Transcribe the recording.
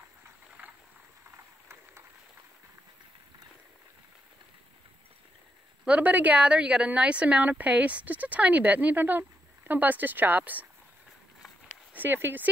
A little bit of gather, you got a nice amount of pace, just a tiny bit, and you don't bust his chops. See